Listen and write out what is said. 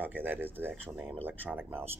Okay, that is the actual name, electronic mouse.